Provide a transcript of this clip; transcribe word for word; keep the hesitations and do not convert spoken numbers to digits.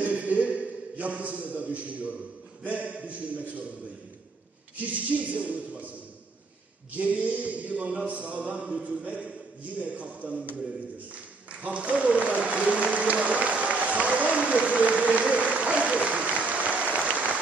Heriflerin yapısını da düşünüyorum ve düşünmek zorundayım. Hiç kimse unutmasın. Gemiyi limana sağlam götürmek yine kaptanın görevidir. Kaptan olarak gemiyi limana sağlam götüreceğini herkes bilir.